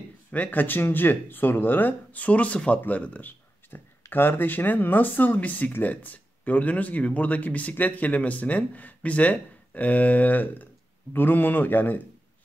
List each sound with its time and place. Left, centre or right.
0.3 s speech: left